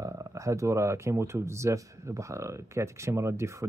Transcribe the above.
هادو راه كيموتوا بزاف، كيعطيك شي مرات défaut.